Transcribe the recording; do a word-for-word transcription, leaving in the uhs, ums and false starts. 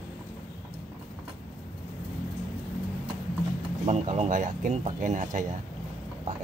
Cuman kalau nggak yakin pakai ini aja ya, pakai.